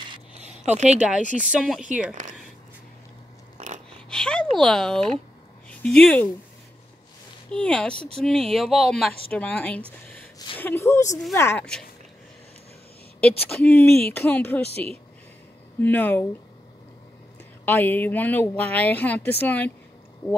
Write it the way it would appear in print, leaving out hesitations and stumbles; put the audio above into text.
Okay, guys, he's somewhat here. Hello. You. Yes, it's me of all masterminds. And who's that? It's me, Clone Percy. No. You want to know why I haunt this line?